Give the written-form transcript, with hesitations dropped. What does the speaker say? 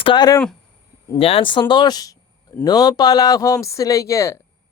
നമസ്കാരം, ഞാൻ സന്തോഷ്. ന്യൂ പാലാ ഹോംസിലേക്ക്.